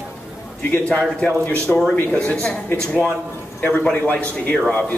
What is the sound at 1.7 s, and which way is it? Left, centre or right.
A woman's voice, centre.